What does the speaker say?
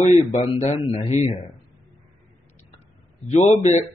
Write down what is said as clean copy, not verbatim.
कोई बंधन नहीं है। जो।